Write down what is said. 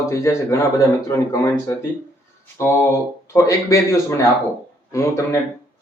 થઈ જશે. ઘણા બધા મિત્રોની કમેન્ટ્સ હતી, તો એક બે દિવસ મને આપો, હું તમને.